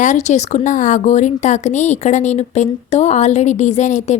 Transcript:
తయారు చేసుకున్న ఆ గోరింటాకుని ఇక్కడ నేను పెన్తో ఆల్రెడీ డిజైన్ అయితే.